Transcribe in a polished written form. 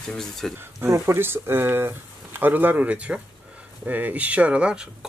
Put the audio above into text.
Nitelik. Propolis arılar üretiyor. İşçi arılar.